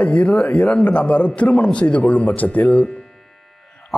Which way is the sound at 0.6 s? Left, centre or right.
Centre.